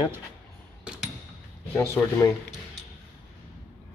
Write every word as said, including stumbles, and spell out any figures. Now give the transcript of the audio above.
Sensor de main.